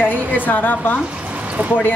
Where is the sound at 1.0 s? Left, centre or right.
Right.